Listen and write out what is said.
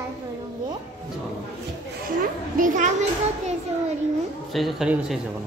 बोलूँगी। दिखाओ मेरे को कैसे हो रही हूँ। सही से खड़ी हो, सही से बोलो।